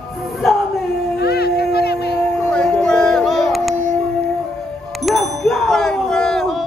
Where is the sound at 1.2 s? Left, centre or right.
Left.